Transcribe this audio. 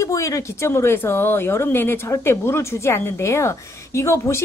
보이를 기점으로 해서 여름 내내 절대 물을 주지 않는데요. 이거 보시.